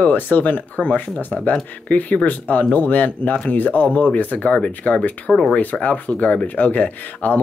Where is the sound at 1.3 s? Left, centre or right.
Centre.